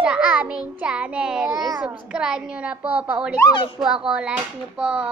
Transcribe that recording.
Sa aming channel. I-subscribe nyo na po. Paulit-ulit po ako. Like nyo po.